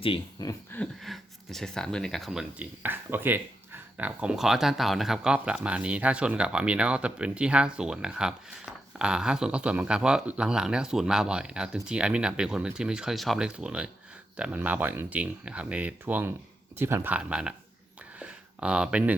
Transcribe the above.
ริงๆใช้ศาสตร์มืดในการคำนวณจริงอ่ะโอเคนะครับผมขออาจารย์เต่านะครับ ก็ประมาณนี้ถ้าชนกับความมีก็จะเป็นที่50นะครับ50ก็สวยเหมือนกันเพราะหลังๆเนี่ยศูนย์มาบ่อยนะครับจริงๆแอดมินเป็นคนที่ไม่ค่อยชอบเลขศูนย์เลย แต่มันมาบ่อยจริงๆนะครับ ในช่วงที่ผ่านๆมานะ เป็น